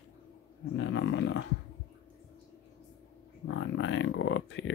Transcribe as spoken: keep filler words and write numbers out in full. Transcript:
And then I'm gonna line my angle up here.